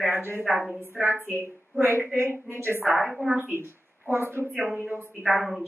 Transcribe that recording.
Pe agenda administrației proiecte necesare, cum ar fi construcția unui nou spital municipal.